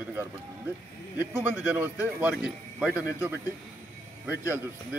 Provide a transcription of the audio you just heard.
విధంగా ఏర్పడుతుంది. ఎక్కువ మంది జనం వస్తే వారికి బయట నిల్చోబెట్టి వెయిట్ చేయాల్సి వస్తుంది.